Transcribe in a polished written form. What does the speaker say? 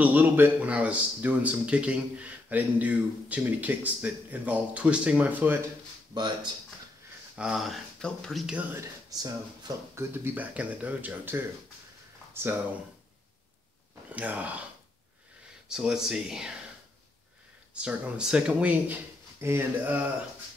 A little bit when I was doing some kicking. I didn't do too many kicks that involved twisting my foot, but felt pretty good. So felt good to be back in the dojo too. So let's see. Starting on the second week, and